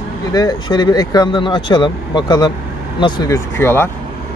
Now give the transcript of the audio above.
Bir de şöyle bir ekranlarını açalım. Bakalım nasıl gözüküyorlar.